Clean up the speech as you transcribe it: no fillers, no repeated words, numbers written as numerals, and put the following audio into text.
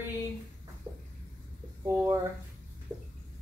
3, 4.